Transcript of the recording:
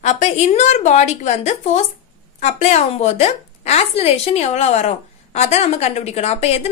அப்ப இன்னொரு பாடிக்கு வந்து ஃபோர்ஸ் அப்ளை ஆகும்போது ஆக்சிலரேஷன் எவ்வளோ வரும், அதை நம்ம கண்டுபிடிக்கணும். அப்ப எது